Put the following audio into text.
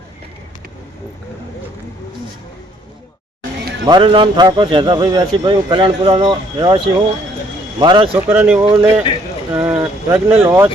મારું નામ ઠાકોર શેતાભાઈ વ્યાસીભાઈ, હું કલ્યાણપુરાનો રહેવાસી હું. મારા છોકરાની વહુને પ્રેગ્નન્ટ હોવા.